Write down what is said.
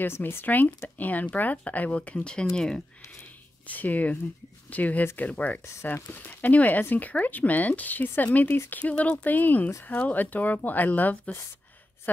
Gives me strength and breath, I will continue to do his good works. So anyway, as encouragement, she sent me these cute little things. How adorable. I love this.